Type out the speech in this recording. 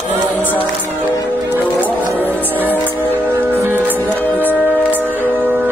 Operator, hello operator, can you connect me to?